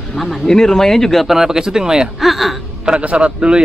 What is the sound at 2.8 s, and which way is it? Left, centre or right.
Speech, centre.